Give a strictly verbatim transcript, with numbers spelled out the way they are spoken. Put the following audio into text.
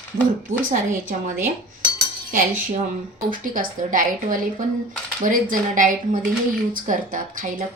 भरपूर सारे ह्याच्यामध्ये कॅल्शियम, पौष्टिक असतं. डाएटवाले पण बरेच जण डाएटमध्ये हे यूज करतात, खायला.